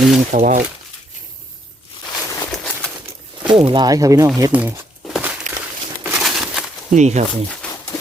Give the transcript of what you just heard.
ได้ยินเขาว่า โอ้ หลายครับพี่น้อง เห็ดนี่ นี่ครับนี่